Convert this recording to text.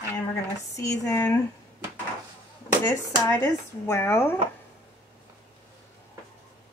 And we're going to season this side as well.